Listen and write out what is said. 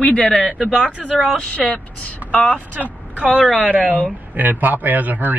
We did it. The boxes are all shipped off to Colorado. And Papa has a hernia.